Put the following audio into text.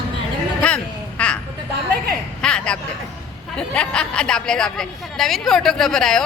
थांब, हां. दाबले, दाबले, दाबले. नवीन फोटोग्राफर आहे हो.